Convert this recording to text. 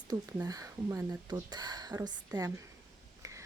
Наступне у мене тут росте.